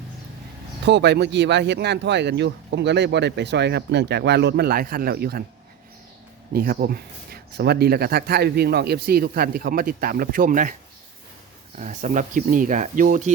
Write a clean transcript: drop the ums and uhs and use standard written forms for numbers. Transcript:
โทรไปเมื่อกี้ว่าเฮ็ดงานถ้อยกันอยู่ ผมก็เลยบ่ได้ไปซอยครับ เนื่องจากว่ารถมันหลายคันแล้วอยู่คัน นี่ครับผม สวัสดีแล้วก็ทักทายพี่น้อง FC ทุกท่านที่เขามาติดตามรับชมนะ สำหรับคลิปนี้ก็อยู่ที่